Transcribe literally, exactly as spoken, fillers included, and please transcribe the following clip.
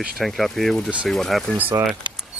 Fish tank up here. We'll just see what happens though.